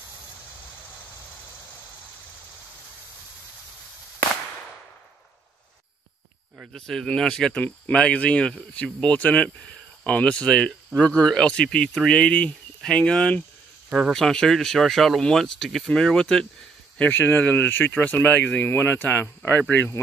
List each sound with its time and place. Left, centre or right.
6.7 s speech: centre
13.8 s speech: centre
14.1 s speech: centre
17.0 s speech: left
18.7 s speech: left